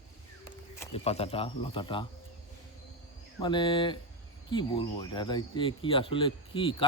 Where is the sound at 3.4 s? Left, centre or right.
Centre.